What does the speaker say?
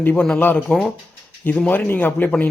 கண்டிப்பாக நல்லாயிருக்கும். இது மாதிரி நீங்கள் அப்ளை பண்ணி.